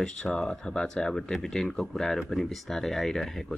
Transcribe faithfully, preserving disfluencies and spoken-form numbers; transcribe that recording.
छ अथवा चाहिँ अब डिभिडेन्डको कुराहरू पनि बिस्तारै आइरहेको।